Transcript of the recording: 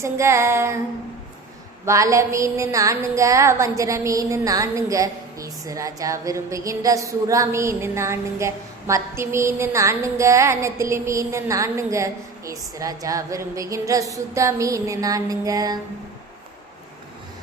வாழை மீன் நானுங்க, வஞ்சர மீன் நானுங்க, இயேசு ராஜா விரும்புகின்ற சுறா மீன் நானுங்க, மத்தி மீன் நானுங்க, நெத்திலி மீன் நானுங்க, இயேசு ராஜா விரும்புகின்ற சுத்த மீன் நானுங்க.